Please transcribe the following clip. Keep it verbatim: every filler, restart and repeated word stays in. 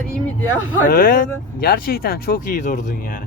İyi miydi ya? Fark Evet. etmedim. Gerçekten çok iyi durdun yani.